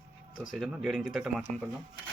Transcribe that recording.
তো সেই জন্য 1.5 ইঞ্চিতে একটা মার্কিং করলাম।